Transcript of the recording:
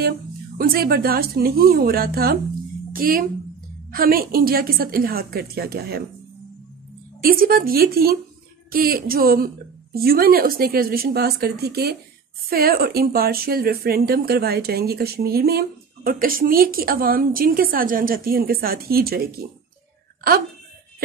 उनसे बर्दाश्त नहीं हो रहा था कि हमें इंडिया के साथ इल्हाक कर दिया गया है। तीसरी बात ये थी कि जो यूएन है उसने एक रेजोल्यूशन पास कर दी थी कि फेयर और इम्पार्शियल रेफरेंडम करवाए जाएंगे कश्मीर में और कश्मीर की आवाम जिनके साथ जाना चाहती है उनके साथ ही जाएगी। अब।